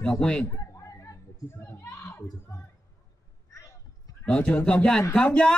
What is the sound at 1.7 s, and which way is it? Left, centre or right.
Speech, left.